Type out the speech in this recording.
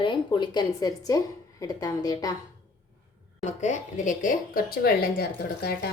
പുളിക്കനുസരിച്ച് എടുത്താൽ മതി കേട്ടോ. നമുക്ക് ഇതിലേക്ക് കുറച്ച് വെള്ളം ചേർത്ത് കൊടുക്കാം കേട്ടോ.